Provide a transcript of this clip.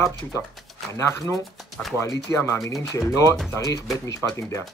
פשוטה. אנחנו, הקואליציה, מאמינים שלא צריך בית משפט עם דעה.